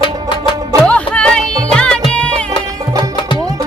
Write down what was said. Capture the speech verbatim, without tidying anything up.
দোহাই লাগে।